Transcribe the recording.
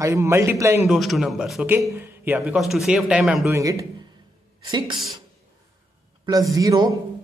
I am multiplying those two numbers. Okay, yeah, because to save time I am doing it. 6 plus 0.